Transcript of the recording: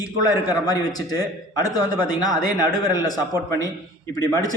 ஈக்குவலாக இருக்கிற மாதிரி வச்சுட்டு அடுத்து வந்து பார்த்தீங்கன்னா அதே நடுவிரலில் சப்போர்ட் பண்ணி இப்படி மடிச்சு.